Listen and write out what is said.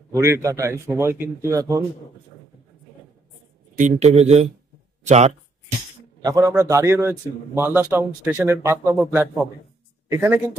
ঘড়ির কাঁটায় সময় কিন্তু এখন 3টে বেজে 4। এখন আমরা দাঁড়িয়ে রয়েছি মালদা টাউন স্টেশনের 5 নম্বর প্ল্যাটফর্মে। এখানে কিন্তু